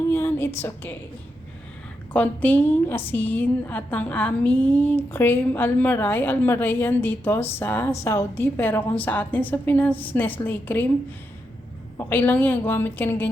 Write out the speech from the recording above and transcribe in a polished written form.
Yan, it's okay. Konting asin at ang aming cream almarai. Almarai yan dito sa Saudi. Pero kung sa atin sa Pinas, Nestle cream. Okay lang yan. Gumamit ka ng ganyan.